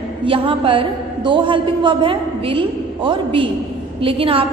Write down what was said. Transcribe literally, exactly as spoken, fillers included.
यहाँ पर दो हेल्पिंग वर्ब है, विल और बी, लेकिन आप।